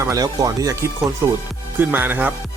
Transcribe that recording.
มาแล้วก่อนที่จะคิดค้นสูตรขึ้นมานะครับ